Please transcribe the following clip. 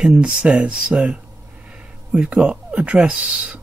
Says. So we've got address.